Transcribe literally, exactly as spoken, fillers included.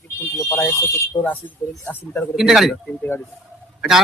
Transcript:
ফুল ছিল প্রায় একশো সত্তর আশি করে আশি লিটার করে। তিনটে গাড়ি? তিনটে গাড়ি। এটা।